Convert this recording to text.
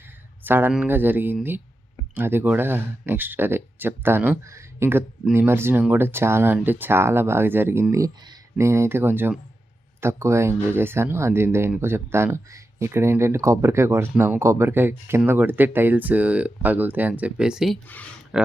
సడన్గా జరిగింది. అది కూడా నెక్స్ట్ అదే చెప్తాను. ఇంకా నిమజ్జనం కూడా చాలా అంటే చాలా బాగా జరిగింది. నేనైతే కొంచెం తక్కువ ఎంజాయ్ చేశాను. అది దేనికో చెప్తాను. ఇక్కడ ఏంటంటే కొబ్బరికాయ కొడుతున్నాము. కొబ్బరికాయ కింద కొడితే టైల్స్ పగులుతాయి అని చెప్పేసి.